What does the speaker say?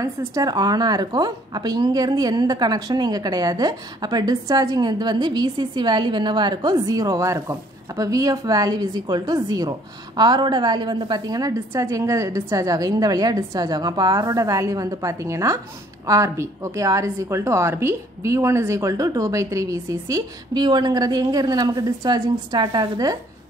Transistor ஆனாக இருக்கும். அப்போ இங்கேருந்து எந்த கனெக்ஷன் இங்கே கிடையாது. அப்போ டிஸ்சார்ஜிங் இது வந்து விசிசி வேல்யூ என்னவாக இருக்கும்? ஜீரோவாக இருக்கும். அப்போ VF value is equal to 0. ஆரோட வேல்யூ வந்து பார்த்தீங்கன்னா டிஸ்சார்ஜ் எங்கே டிஸ்சார்ஜ் ஆகும்? இந்த வழியாக டிஸ்சார்ஜ் ஆகும். அப்போ ஆரோட வேல்யூ வந்து பார்த்தீங்கன்னா RB. Okay, R is equal to RB. V1 is equal to 2/3 VCC. V1ங்கிறது எங்கேருந்து நமக்கு டிஸ்சார்ஜிங் ஸ்டார்ட் ஆகுது?